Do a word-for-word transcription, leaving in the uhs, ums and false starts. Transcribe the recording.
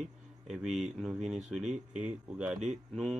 Epi nou vini sou li e ou gade nou.